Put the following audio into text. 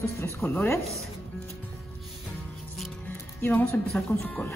Estos tres colores. Y vamos a empezar con su cola.